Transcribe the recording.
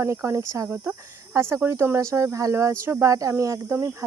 অনেক অনেক স্বাগত। আশা করি তোমরা সবাই ভালো আছো, বাট আমি একদমই ভালো।